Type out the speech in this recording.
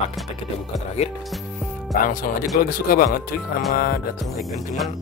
Kita buka terakhir. Langsung aja, gue lagi suka banget cuy sama Datsun Legend, cuman